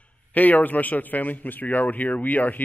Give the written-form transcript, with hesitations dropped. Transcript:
Hey, Yarwood's Martial Arts family, Mr. Yarwood here. We are